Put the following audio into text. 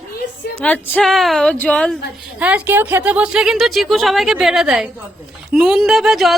আচ্ছা, ও জল, হ্যাঁ কেউ খেতে বসলে কিন্তু চিকু সবাইকে বেড়ে দেয়, নুন দেবে, জল।